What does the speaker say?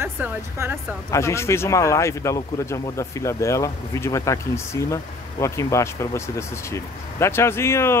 É de coração. A gente fez uma live da loucura de amor da filha dela. O vídeo vai estar aqui em cima ou aqui embaixo para vocês assistirem. Dá tchauzinho!